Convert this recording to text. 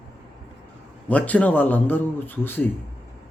వచ్చిన వాళ్ళందరూ చూసి.